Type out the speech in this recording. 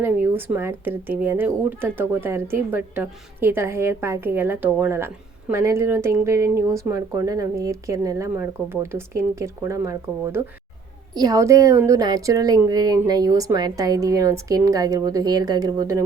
ನಾವು ಯೂಸ್ ಮಾಡ್ತಿರ್ತೀವಿ, ಅಂದರೆ ಊಟದಲ್ಲಿ ತೊಗೋತಾ ಇರ್ತೀವಿ. ಬಟ್ ಈ ಥರ ಹೇರ್ ಪ್ಯಾಕಿಗೆಲ್ಲ ತೊಗೊಳಲ್ಲ. ಮನೇಲಿರುವಂಥ ಇಂಗ್ರೀಡಿಯೆಂಟ್ ಯೂಸ್ ಮಾಡಿಕೊಂಡೆ ನಾವು ಹೇರ್ ಕೇರ್ನೆಲ್ಲ ಮಾಡ್ಕೋಬೋದು, ಸ್ಕಿನ್ ಕೇರ್ ಕೂಡ ಮಾಡ್ಕೋಬೋದು. ಯಾವುದೇ ಒಂದು ನ್ಯಾಚುರಲ್ ಇಂಗ್ರೀಡಿಯೆಂಟ್ನ ಯೂಸ್ ಮಾಡ್ತಾ ಇದ್ದೀವಿ ಒಂದು ಸ್ಕಿನ್ಗಾಗಿರ್ಬೋದು, ಹೇರ್ಗಾಗಿರ್ಬೋದು.